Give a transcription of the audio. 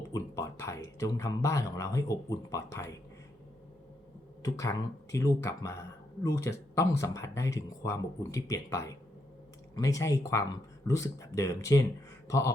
อุ่นปลอดภัย จงทำบ้านของเราให้อบอุ่นปลอดภัย ทุกครั้งที่ลูกกลับมา ลูกจะต้องสัมผัสได้ถึงความอบอุ่นที่เปลี่ยนไป ไม่ใช่ความรู้สึกแบบเดิม เช่น พอออก